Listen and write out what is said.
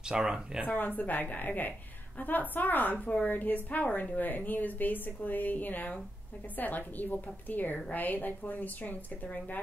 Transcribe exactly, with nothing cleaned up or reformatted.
Sauron, yeah. Sauron's the bad guy. Okay. I thought Sauron poured his power into it, and he was basically, you know, like I said, like an evil puppeteer, right? Like pulling these strings to get the ring back.